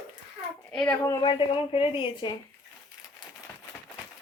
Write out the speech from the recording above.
এই দেখো মোবাইলটা কেমন ফেলে দিয়েছে।